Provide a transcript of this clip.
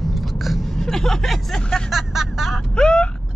Fuck.